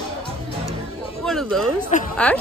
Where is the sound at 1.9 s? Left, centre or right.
Left.